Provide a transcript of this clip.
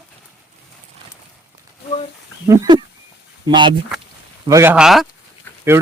माझ बघा हा.